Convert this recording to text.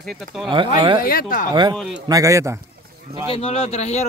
A ver, a ver, a ver. No hay galleta. Es que no lo trajeron.